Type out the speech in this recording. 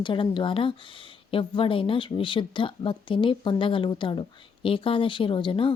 ద్వారా ఎవ్వడైనా విశుద్ధ భక్తిని పొందగలుగుతాడు. ఏకాదశి రోజున.